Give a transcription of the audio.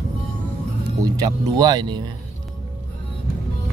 Puncak 2 ini.